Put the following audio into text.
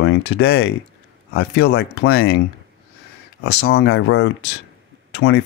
Today, I feel like playing a song I wrote 25